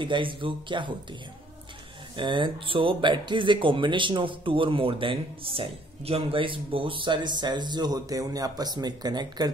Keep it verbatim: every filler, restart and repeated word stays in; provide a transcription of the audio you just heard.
Guys वो क्या होती है? So battery is a combination of two or more than cell. जो हम गाइस बहुत सारे सेल्स जो होते हैं उन्हें आपस में कनेक्ट कर।